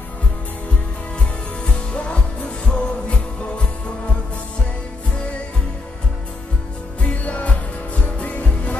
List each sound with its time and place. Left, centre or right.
1.7 s music: centre
7.0 s music: left